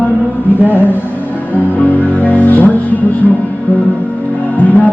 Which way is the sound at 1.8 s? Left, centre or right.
Left.